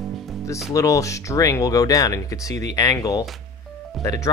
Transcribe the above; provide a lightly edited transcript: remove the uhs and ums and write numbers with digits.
This little string will go down and you can see the angle that it drops.